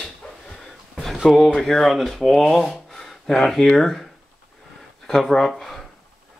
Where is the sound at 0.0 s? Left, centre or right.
Centre.